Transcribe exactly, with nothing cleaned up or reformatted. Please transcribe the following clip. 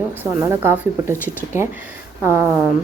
So அதனால் coffee போட்டு வச்சிட்ருக்கேன்.